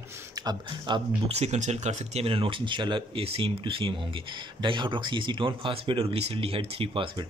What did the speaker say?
अब आप बुक से कंसल्ट कर सकते हैं, मेरा नोट्स इंशाल्लाह same to same होंगे। Dihydroxy acetone phosphate और ग्लिसरल्डिहाइड 3 फास्फेट।